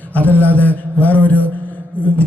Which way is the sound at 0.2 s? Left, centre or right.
Left.